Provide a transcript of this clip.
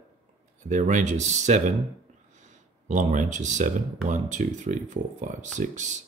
Their range is 7. Long range is 7. 1, 2, 3, 4, 5, 6.